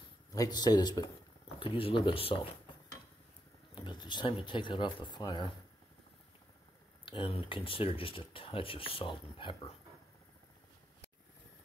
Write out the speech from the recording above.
I hate to say this, but I could use a little bit of salt. But it's time to take that off the fire and consider just a touch of salt and pepper.